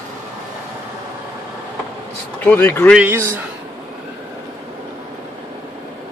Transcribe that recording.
It's 2 degrees.